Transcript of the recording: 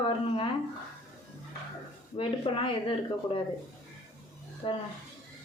வரணுங்க. வெடுப்பெல்லாம் எதுவும் இருக்கக்கூடாது. பாருங்க.